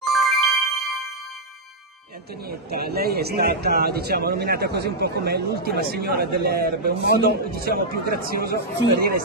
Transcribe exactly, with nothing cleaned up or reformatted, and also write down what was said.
Antonietta, lei è stata, diciamo, nominata così un po' come l'ultima signora delle erbe, un modo, diciamo, più grazioso Sì. per dire.